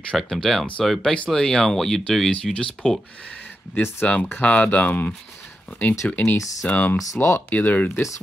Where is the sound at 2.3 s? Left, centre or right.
Centre.